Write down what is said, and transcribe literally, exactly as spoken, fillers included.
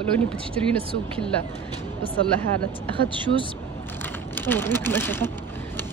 لو اني بتشترين السوق كله، بس الله هانت. أخذت shoes، اوريكم إيش أخذت.